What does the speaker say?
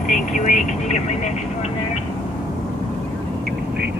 Thank you, 8. Can you get my next one there? 8.